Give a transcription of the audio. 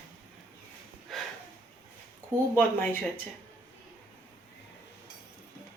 খুব বদমাইশ হয়েছে।